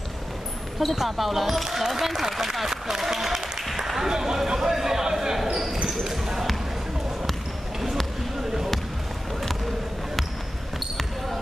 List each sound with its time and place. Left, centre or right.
0.7 s speech: centre
3.7 s applause: centre
4.1 s speech: centre
4.4 s a sound: centre
5.5 s basketball bounce: centre